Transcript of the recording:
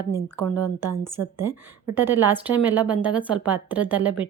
ನಿಂತ್ಕೊಂಡು ಅಂತ ಅನಿಸುತ್ತೆ. ಬಟ್ ಆದರೆ ಲಾಸ್ಟ್ ಟೈಮ್ ಎಲ್ಲ ಬಂದಾಗ ಸ್ವಲ್ಪ ಹತ್ರದಲ್ಲೇ ಬಿಟ್ಟು.